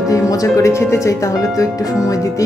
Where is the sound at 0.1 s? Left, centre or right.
Left.